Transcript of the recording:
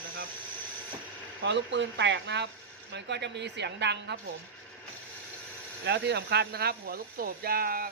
นะครับ พอลูกปืนแตกนะครับ มันก็จะมีเสียงดังครับผม แล้วที่สำคัญนะครับ หัวลูกสูบจะ